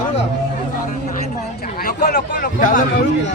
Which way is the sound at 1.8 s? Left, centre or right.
Left.